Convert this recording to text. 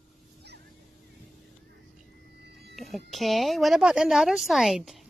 Okay, what about on the other side?